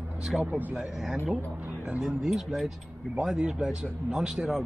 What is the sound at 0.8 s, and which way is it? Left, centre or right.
Speech, centre.